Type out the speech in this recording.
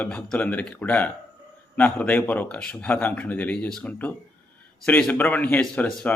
భక్తులందరికీ కూడా నా హృదయపూర్వక శుభాకాంక్షలు తెలియజేసుకుంటూ శ్రీ సుబ్రహ్మణ్యేశ్వర స్వామి.